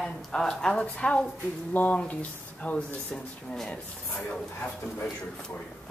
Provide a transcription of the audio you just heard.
And Alex, how long do you suppose this instrument is? I'll have to measure it for you.